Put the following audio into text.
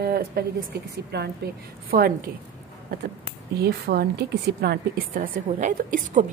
Asparagus के किसी plant पे, फर्न के, मतलब ये फर्न के किसी प्लांट पे इस तरह से हो रहा है, तो इसको भी।